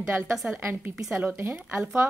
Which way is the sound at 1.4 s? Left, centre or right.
Right.